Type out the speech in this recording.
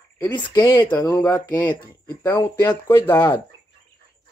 Ele esquenta num lugar quente. Então tenha cuidado.